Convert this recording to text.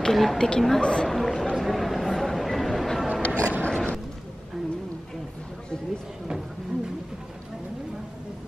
けに行ってきます。